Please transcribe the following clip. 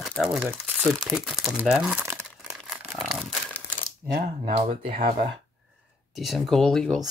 That was a good pick from them. Yeah, now that they have a decent goalie, we'll